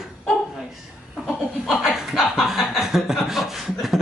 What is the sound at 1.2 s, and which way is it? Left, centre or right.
Chuckle, centre.